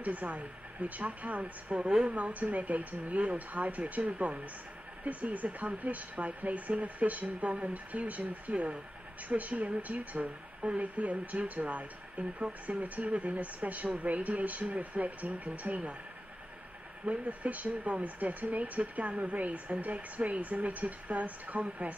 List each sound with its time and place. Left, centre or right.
0.0 s speech: right
1.9 s speech: centre
2.1 s speech: right
17.0 s speech: right